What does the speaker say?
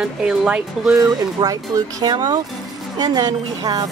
A light blue and bright blue camo. And then we have